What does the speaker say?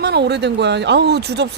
얼마나 오래된 거야. 아우, 주접스.